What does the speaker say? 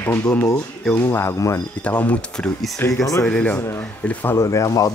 Abandonou eu no lago, mano. E tava muito frio. E se liga só ele ali, ó. Ele falou, né? A maldade.